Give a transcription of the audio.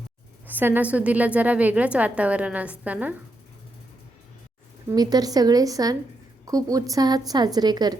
सणासुदीला जरा वेगळंच वातावरण असतं ना. मी तर सगळे सण खूप उत्साहात साजरे करते.